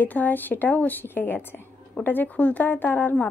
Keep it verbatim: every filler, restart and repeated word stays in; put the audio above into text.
যেতে হয় সেটাও ও শিখে গেছে। ওটা যে খুলতে হয় তার আর।